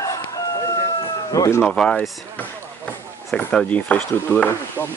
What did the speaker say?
Murilo Novaes, secretário de Infraestrutura.